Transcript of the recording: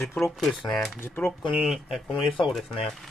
ジップロックですね。ジップロックに、この餌をですね、